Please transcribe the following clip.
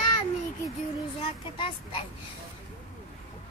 Almaya gidiyoruz arkadaşlar.